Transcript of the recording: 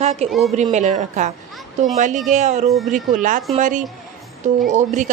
कि ओबरी में रखा। तो माली गया और ओबरी को लात मारी, तो ओबरी का।